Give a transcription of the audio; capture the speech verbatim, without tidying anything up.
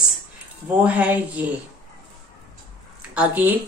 वो है ये। अगेन।